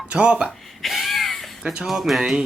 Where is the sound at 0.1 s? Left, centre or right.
Centre.